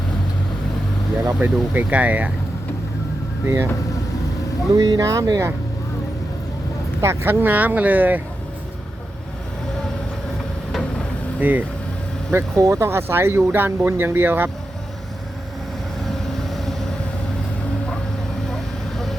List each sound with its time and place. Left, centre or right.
1.4 s speech: right
3.4 s speech: right
4.7 s speech: right
7.0 s speech: right
7.4 s speech: right
11.3 s speech: right
12.3 s speech: right
16.0 s vehicle: centre
18.4 s vehicle: centre